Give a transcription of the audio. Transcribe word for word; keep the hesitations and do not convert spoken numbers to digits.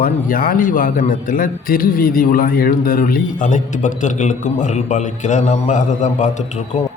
யாழி வாகனத்தில் திருவீதி உலா எழுந்தருளி அனைத்து பக்தர்களுக்கும் அருள் பாலிக்கிறார். நம்ம அதை தான் பார்த்துட்டு இருக்கோம்.